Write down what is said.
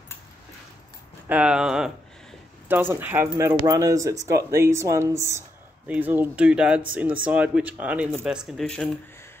Doesn't have metal runners. It's got these ones, these little doodads in the side, which aren't in the best condition.